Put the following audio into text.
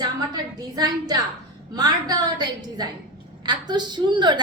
জামাটার ডিজাইনটা মারডালা type design, এত সুন্দর।